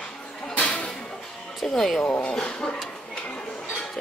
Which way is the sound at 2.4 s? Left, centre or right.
Left.